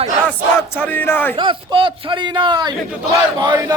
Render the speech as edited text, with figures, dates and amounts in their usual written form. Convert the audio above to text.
রাজপথ ছাড়ি নাই, রাজপথ ছাড়ি নাই, কিন্তু তোমার ভয়।